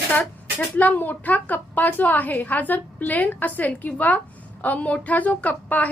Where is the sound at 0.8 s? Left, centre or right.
Left.